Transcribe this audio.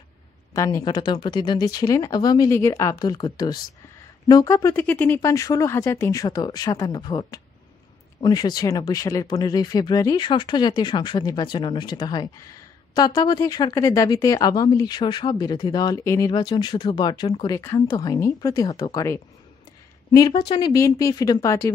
তার নিকটতম প্রতিদ্বন্দ্বী ছিলেন আওয়ামী লীগের আব্দুল কুদ্দুস। নৌকা প্রতীকে তিনি পান 16,357 ভোট। 1996 সালের 15 ফেব্রুয়ারি ষষ্ঠ জাতীয় সংসদ নির্বাচন অনুষ্ঠিত হয়। তত্ত্বাবধায়ক সরকারের দাবিতে আওয়ামী লীগ সহ সব বিরোধী দল এ নির্বাচন শুধু বর্জন করে ক্ষান্ত হয়নি, প্রতিহত করে। নির্বাচনে BNP, freedom party.